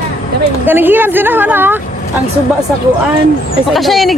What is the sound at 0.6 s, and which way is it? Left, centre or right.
A woman's voice, centre.